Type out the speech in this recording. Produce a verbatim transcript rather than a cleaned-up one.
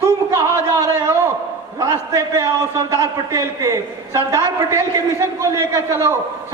तुम कहाँ जा रहे हो? रास्ते पे आओ सरदार पटेल के, सरदार पटेल के मिशन को लेकर चलो।